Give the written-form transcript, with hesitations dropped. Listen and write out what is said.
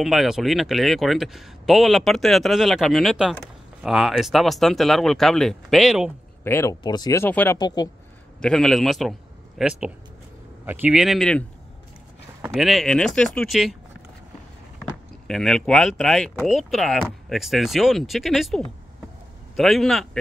Bomba de gasolina, que le llegue corriente. Toda la parte de atrás de la camioneta está bastante largo el cable, pero, por si eso fuera poco, déjenme les muestro esto. Aquí viene, miren, viene en este estuche, en el cual trae otra extensión. Chequen esto. Trae una